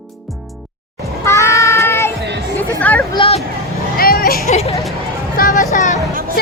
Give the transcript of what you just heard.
Hi! This is our vlog. Eh, sama siya.